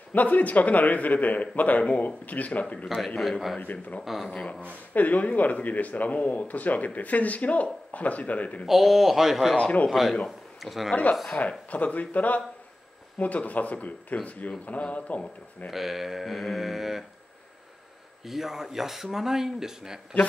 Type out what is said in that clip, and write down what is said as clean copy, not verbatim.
夏に近くなるにつれてまたもう厳しくなってくるんで、いろいろこのイベントの関係が。余裕がある時でしたら、もう年を明けて成人式の話いただいてるんですよ。成人式のオープニングの。あれが、はい、片付いたらもうちょっと早速手をつけようかなとは思ってますね。いや、休まないんですね。